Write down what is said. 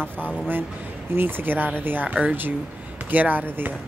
Following, you need to get out of there. I urge you, get out of there.